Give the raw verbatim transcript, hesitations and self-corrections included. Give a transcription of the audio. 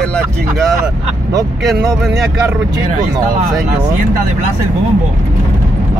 De la chingada. No que no venía carro chico, Mira, ahí está la, no, señor. La hacienda de Blas el Bombo.